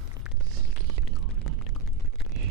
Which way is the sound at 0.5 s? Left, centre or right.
Right.